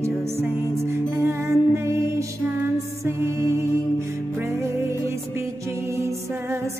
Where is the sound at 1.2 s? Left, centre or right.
Right.